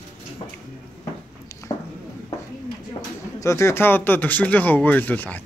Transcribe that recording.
За, тэгээ та одоо төгсгөлийнхөө үгээ хэлвэл.